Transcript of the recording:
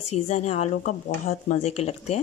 Season है आलू का, बहुत मज़े के लगते हैं।